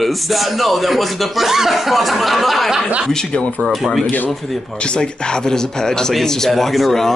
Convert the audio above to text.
No, that wasn't the first thing that crossed my mind. We should get one for our apartment. Can we get one for the apartment? Just like have it as a pet. Just like it's just walking around.